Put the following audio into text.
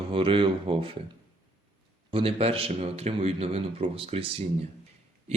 Гори Голгофи. Вони першими отримують новину про Воскресіння.